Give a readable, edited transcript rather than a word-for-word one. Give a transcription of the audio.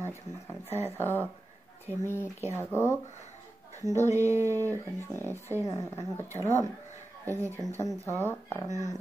정말 감사해서 재미있게 하고 변두리 관중에 쓰이는 것처럼 인생이 점점 더.